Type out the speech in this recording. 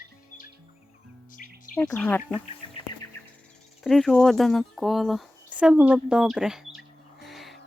Як гарно. Природа навколо. Все було б добре.